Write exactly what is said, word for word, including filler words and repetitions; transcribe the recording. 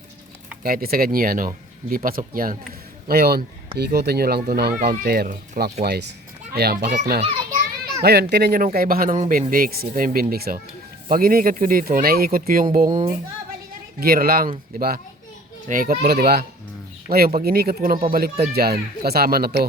Kahit isagad niyo yan, oh, hindi pasok yan. Ngayon, ikutin nyo lang to ng counter clockwise. Ayan, pasok na. Ngayon, tinan nyo nung kaibahan ng Bendix. Ito yung Bendix, oh. Pag inikot ko dito, naiikot ko yung buong gear lang, di ba? Naiikot bro, di ba? Ngayon, pag inikot ko ng pabaliktad dyan, kasama na to.